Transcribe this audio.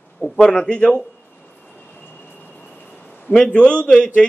ઉપર નથી જવું? મેં જોયું તો એ.